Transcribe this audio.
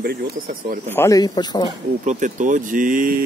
Lembrei de outro acessório também. Fale aí, pode falar. O protetor de